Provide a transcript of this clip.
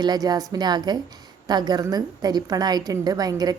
Jasmine ആകെ തകർന്ന് തരിപ്പണായിട്ടുണ്ട്. ഭയങ്കര.